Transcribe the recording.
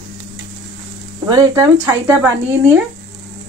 এবারে এটা আমি ছাইটা বানিয়ে নিয়ে।